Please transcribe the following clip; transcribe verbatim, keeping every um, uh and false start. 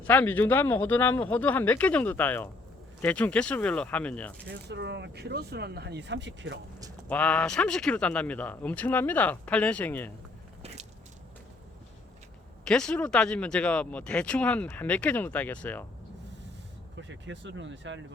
사람 이 정도 하면 호두나무, 호두 한 몇 개 정도 따요? 대충 개수별로 하면요. 개수로는 키로수는 한 이십, 삼십 킬로그램. 와, 삼십 킬로그램 딴답니다. 엄청납니다. 팔 년생이. 개수로 따지면 제가 뭐 대충 한 몇 개 정도 따겠어요? 글쎄, 개수는 잘.